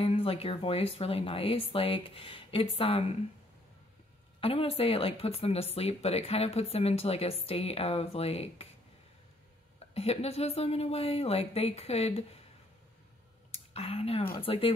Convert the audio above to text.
Like your voice really nice. Like it's, I don't want to say it like puts them to sleep, but it kind of puts them into like a state of like hypnotism in a way. Like they could, I don't know. It's like they